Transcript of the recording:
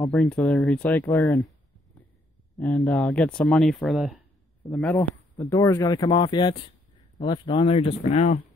I'll bring to the recycler and get some money for the metal. The door's got to come off yet. I left it on there just for now.